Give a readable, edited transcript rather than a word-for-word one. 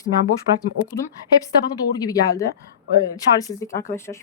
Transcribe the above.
Yani boş bıraktım, okudum. Hepsi de bana doğru gibi geldi. Çaresizlik arkadaşlar.